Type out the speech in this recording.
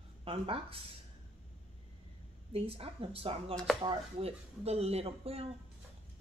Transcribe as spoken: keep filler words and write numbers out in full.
Unbox these items. So I'm gonna start with the little, well,